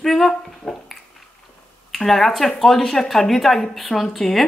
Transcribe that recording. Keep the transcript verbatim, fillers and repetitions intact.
Ragazzi, il codice è Carlita Y T.